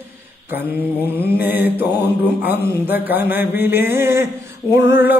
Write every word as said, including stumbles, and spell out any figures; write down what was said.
கண் முன்னே தோன்றும் அந்த கனவிலே உள்ள.